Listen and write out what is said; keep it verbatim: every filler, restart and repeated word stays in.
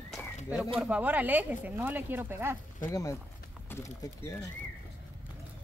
Pero por favor, aléjese, no le quiero pegar. Pégame lo que usted quiera.